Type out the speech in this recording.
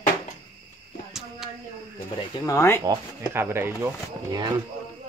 เติมปลาแดกจักหน่อย อ๋อ ยังขาดปลาแดกอีกอยู่ แม่น